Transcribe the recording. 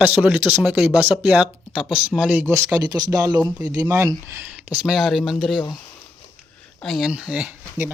Pasulod dito sa may kuweba sa pihak, tapos maligos ka dito sa dalom, pwede man. Tapos may ari man diri, oh. Ayan, di.